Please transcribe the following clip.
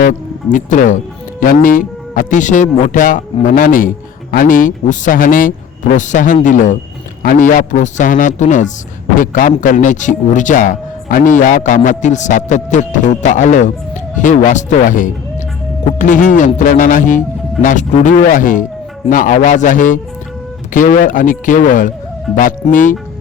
मित्र यांनी अतिशय मोठ्या मनाने आणि उत्साहाने प्रोत्साहन दिलं आणि या प्रोत्साहनातूनच हे काम करण्याची ऊर्जा आणि या कामातील सातत्य ठेवता आलं, हे वास्तव आहे. कुठलीही यंत्रणा नाही, ना स्टुडिओ आहे, ना आवाज आहे, केवळ आणि केवळ बातमी.